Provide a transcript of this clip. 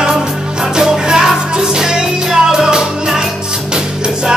I don't have to stay out all night, 'cause I